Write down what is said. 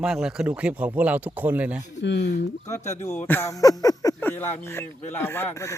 มากเลยเขาดูคลิปของพวกเราทุกคนเลยนะ อืม ก็จะดูตาม เวลามีเวลาว่างก็จะ